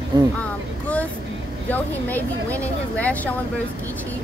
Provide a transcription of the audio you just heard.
Goodz, though he may be winning his last showing versus Geechi,